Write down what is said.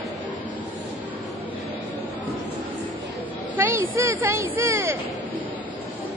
乘以4，乘以4。